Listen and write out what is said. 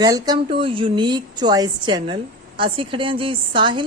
Welcome to Unique Choice channel. اسیں کھڑے ہاں جی ساحل۔